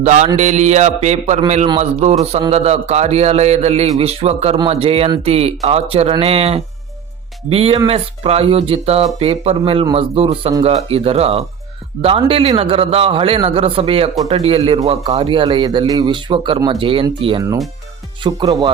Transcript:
ದಾಂಡೇಲಿಯ paper mill Mazdoor ಸಂಘದ ಕಾರ್ಯಾಲಯದಲ್ಲಿ ವಿಶ್ವಕರ್ಮ ಜಯಂತಿ ಆಚರಣೆ. ಬಿಎಂಎಸ್ ಪ್ರಾಯೋಜಿತ ಪೇಪರ್ ಮಿಲ್ ಮಜ್ದೂರ್ ಸಂಘ ಇದರ ದಾಂಡೇಲಿ ನಗರದ ಹಳೆ ನಗರಸಭೆಯ ಕೊಠಡಿಯಲ್ಲಿರುವ ಕಾರ್ಯಾಲಯದಲ್ಲಿ ವಿಶ್ವಕರ್ಮ ಜಯಂತಿಯನ್ನು ಶುಕ್ರವಾರ.